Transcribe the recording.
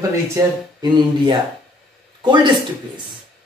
Temperature in India, coldest place.